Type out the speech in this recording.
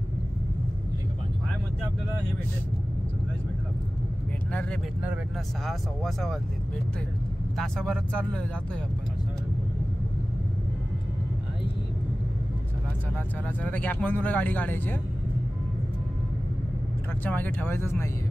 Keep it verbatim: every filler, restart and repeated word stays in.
काय मग आपल्याला हे भेटेल, सनराईज भेटेल आपल्याला. भेटणार रे, भेटणार भेटणार. सहा सव्वा सहा वाजले, भेटतोय. तासाभरात चाललोय, जातोय आपण. आई. चला चला चला चला. त्या गॅपमधून तुला गाडी काढायची, ट्रकच्या मागे ठेवायचंच नाहीये.